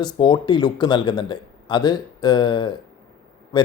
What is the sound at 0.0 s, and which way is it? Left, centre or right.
Speech, centre.